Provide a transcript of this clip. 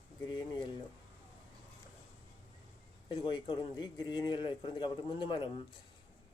Green yellow ఇదిగో ఇక్కడ ఉంది, గ్రీన్ ఎల్లో ఇక్కడ ఉంది. కాబట్టి ముందు మనం